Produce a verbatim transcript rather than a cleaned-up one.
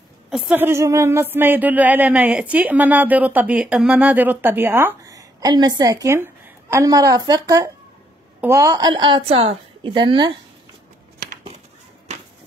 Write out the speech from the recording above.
استخرجوا من النص ما يدل على ما يأتي: مناظر طبيعة، مناظر الطبيعة، المساكن، المرافق والآثار. إذن.